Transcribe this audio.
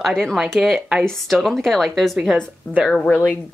I didn't like it. I still don't think I like those because they're really